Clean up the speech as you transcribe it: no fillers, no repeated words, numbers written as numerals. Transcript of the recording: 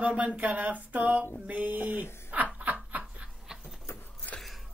Government canna stop me.